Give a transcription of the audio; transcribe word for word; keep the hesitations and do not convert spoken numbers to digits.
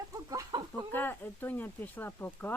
Поки Тоня пішла по каву.